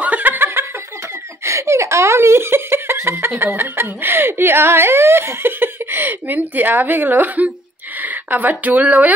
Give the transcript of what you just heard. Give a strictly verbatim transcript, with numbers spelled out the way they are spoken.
I a mi i a e min ti a vek lo ava tul lo e.